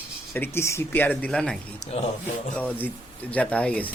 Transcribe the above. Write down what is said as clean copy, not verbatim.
এটা কি সিপিআর দিলা নাকি? ও, যেটা হয়ে গেছে।